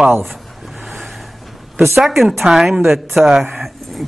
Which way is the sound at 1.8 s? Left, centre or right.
Centre.